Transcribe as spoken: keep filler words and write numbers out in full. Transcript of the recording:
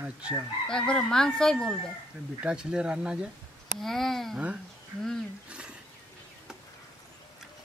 আচ্ছা। একবারে মাংসই বলবে। বেটা ছেলে রান্না যে। হ্যাঁ। হ্যাঁ? হুম।